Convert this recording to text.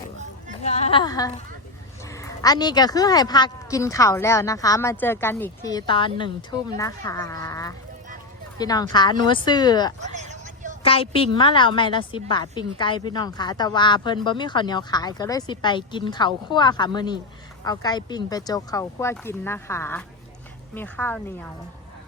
อันนี้ก็คือให้พักกินข้าวแล้วนะคะ มาเจอกันอีกทีตอน1 ทุ่มนะคะ พี่น้องคะหนูซื้อ ไก่ปิ้งมาแล้วไม้ละ10 บาทปิ้งไก่พี่น้องคะแต่ว่าเพิ่นบ่มีข้าวเหนียวขายก็เลยสิไปกินข้าวคั่วค่ะมื้อนี้เอาไก่ปิ้งไปจกข้าวคั่วกินนะคะ มีข้าวเหนียว